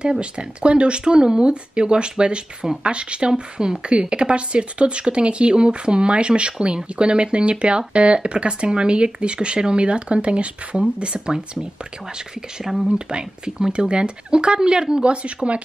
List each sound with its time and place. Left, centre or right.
0.0 s speech: right
1.0 s speech: right
11.3 s speech: right
12.7 s speech: centre
13.1 s speech: right
15.0 s speech: right